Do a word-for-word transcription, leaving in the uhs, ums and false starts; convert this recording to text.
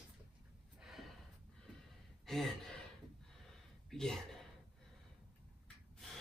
And begin.